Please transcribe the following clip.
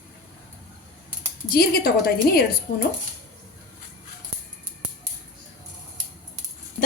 ಜೀರಿಗೆ ತೊಗೋತಾ ಇದ್ದೀನಿ 2 ಸ್ಪೂನು.